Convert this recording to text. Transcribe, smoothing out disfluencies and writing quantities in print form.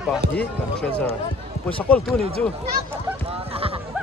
Pa hi kan treasurer. Pawisa kawl tu ni chu.